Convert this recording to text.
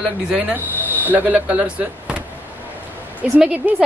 अलग डिजाइन है, अलग अलग कलर्स है। इसमें कितनी?